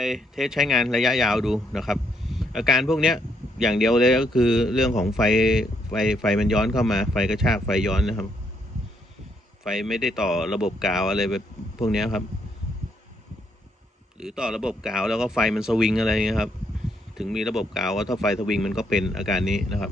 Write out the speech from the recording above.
Test ใช้งานระยะยาวดูนะครับ อาการพวกเนี้ยอย่างเดียวเลยก็คือเรื่องของไฟมันย้อนเข้ามาไฟกระชากไฟย้อนนะครับ ไฟไม่ได้ต่อระบบกาวอะไรแบบพวกนี้ครับ หรือต่อระบบกาวแล้วก็ไฟมันสวิงอะไรเงี้ยครับ ถึงมีระบบกาวก็ถ้าไฟสวิงมันก็เป็นอาการนี้นะครับ